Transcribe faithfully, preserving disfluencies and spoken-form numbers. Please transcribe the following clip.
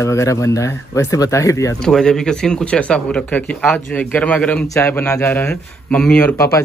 वगैरह बन रहा है, वैसे बता ही दिया। तो अभी का सीन कुछ ऐसा हो रखा है कि आज जो है गर्मा गर्म चाय बना जा रहा है। मम्मी और पापा।